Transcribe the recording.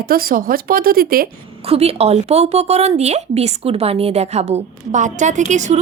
এত সহজ পদ্ধতিতে খুবই অল্প উপকরণ দিয়ে বিস্কুট বানিয়ে দেখাবো। বাচ্চা থেকে শুরু।